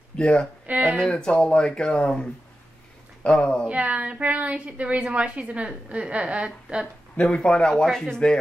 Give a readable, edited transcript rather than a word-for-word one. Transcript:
Yeah, and then it's all like, Yeah, and apparently the reason why she's in a Then we find out why she's there.